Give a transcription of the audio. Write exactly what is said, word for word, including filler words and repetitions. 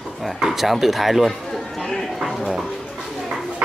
À, tự tráng tự thái luôn. Tự tráng tự thái. Vâng.